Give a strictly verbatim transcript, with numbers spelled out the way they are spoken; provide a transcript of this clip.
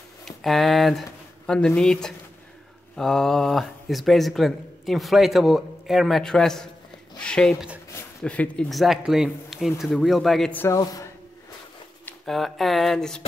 And underneath uh, is basically an inflatable air mattress shaped to fit exactly into the wheel bag itself, uh, and it's